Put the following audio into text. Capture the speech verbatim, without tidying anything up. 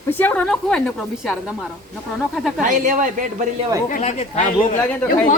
પછી એવડો ન ખવાય નકરો બિચારો તમારો, નકરો ન ખાધા કરે. ખાઈ લેવાય, પેટ ભરી લેવાય. ભૂખ લાગે. હા, ભૂખ લાગે ને તો ખાઈ.